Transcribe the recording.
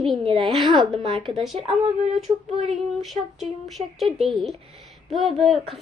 Bin liraya aldım arkadaşlar. Ama böyle çok böyle yumuşakça yumuşakça değil. Böyle böyle.